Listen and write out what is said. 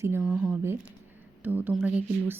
নেওয়া হবে। তো তোমরা কে কি লস্যি?